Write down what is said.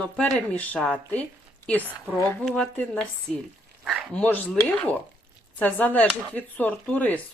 Перемішати і спробувати на сіль. Можливо, це залежить від сорту рису.